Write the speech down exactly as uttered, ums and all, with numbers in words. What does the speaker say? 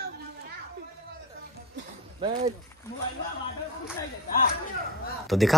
तो देखा।